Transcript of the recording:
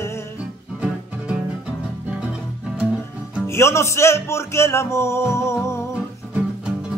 Yo no sé por qué el amor.